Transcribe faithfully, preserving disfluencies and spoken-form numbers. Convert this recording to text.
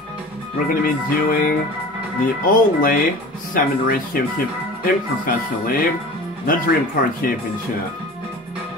We're going to be doing the only seven race championship in Professional League, the Dream Car Championship.